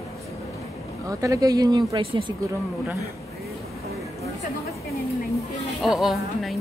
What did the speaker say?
Oh, talaga yun yung price niya siguro mura. Sa doon kasi kanina 19. Oo, 9.